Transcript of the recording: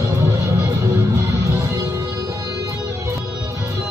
(no speech)